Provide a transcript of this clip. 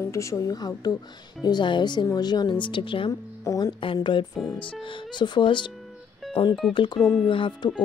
Going to show you how to use iOSemoji on Instagram on Android phones. So first, on Google Chrome, you have to